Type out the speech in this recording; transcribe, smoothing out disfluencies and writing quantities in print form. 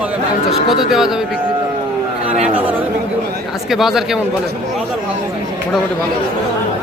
50। কত দেওয়া যাবে বিক্রি? আজকে বাজার কেমন বলেন? মোটামুটি ভালো।